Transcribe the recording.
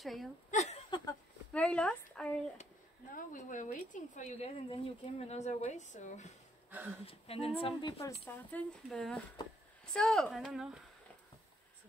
Trail. Very lost? Or No, we were waiting for you guys and then you came another way, so. And then some people started, but So I don't know.